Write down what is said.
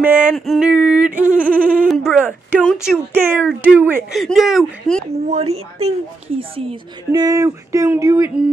Man, nerd. Bruh, don't you dare do it. No. What do you think he sees? No, don't do it.